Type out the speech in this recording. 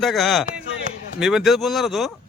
टाका. हा, मी पण तेच बोलणार होतो.